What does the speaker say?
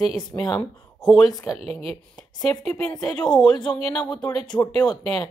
इसमें हम होल्स कर लेंगे। सेफ्टी पिन से जो होल्स होंगे ना वो थोड़े छोटे होते हैं।